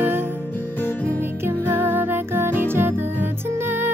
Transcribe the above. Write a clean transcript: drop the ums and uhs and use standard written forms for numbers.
And we can fall back on each other tonight.